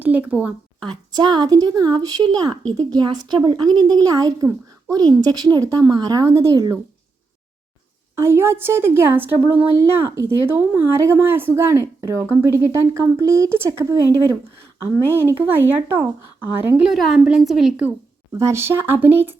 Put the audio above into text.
പോവാം. അച്ഛാ, അതിൻ്റെ ഒന്നും ആവശ്യമില്ല. ഇത് ഗ്യാസ് ട്രബിൾ അങ്ങനെ എന്തെങ്കിലും ആയിരിക്കും. ഒരു ഇഞ്ചക്ഷൻ എടുത്താൽ മാറാവുന്നതേ ഉള്ളൂ. അയ്യോ അച്ഛാ, ഇത് ഗ്യാസ് ട്രബിളൊന്നുമല്ല, ഇതേതോ മാരകമായ അസുഖമാണ്. രോഗം പിടികിട്ടാൻ കംപ്ലീറ്റ് ചെക്കപ്പ് വേണ്ടി വരും. അമ്മേ, എനിക്ക് വയ്യാട്ടോ, ആരെങ്കിലും ഒരു ആംബുലൻസ് വിളിക്കൂ. വർഷ അഭിനയിച്ച്.